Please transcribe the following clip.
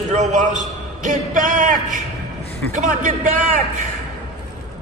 Drill was? Get back! Come on, get back!